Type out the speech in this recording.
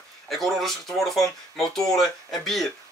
Ik hoor onrustig te worden van motoren en bier.